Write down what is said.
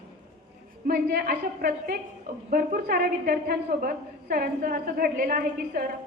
म्हणजे अशा प्रत्येक भरपूर साऱ्या विद्यार्थ्यांसोबत सरांचं असं घडलेलं आहे की सर.